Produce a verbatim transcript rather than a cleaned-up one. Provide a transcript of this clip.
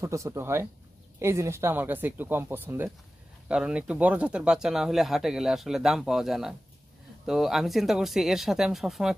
ছোট ছোট হয়। এই জিনিসটা আমার কাছে একটু কম পছন্দের, কারণ একটু বড় জাতের বাচ্চা না হলে হাটে গেলে আসলে দাম পাওয়া যায় না। তো আমি চিন্তা করছি এর সাথে আমি সবসময়।